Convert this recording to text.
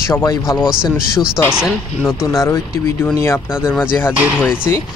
সবাই ভালো আছেন, সুস্থ আছেন। নতুন আরও একটি ভিডিও নিয়ে আপনাদের মাঝে হাজির হয়েছি।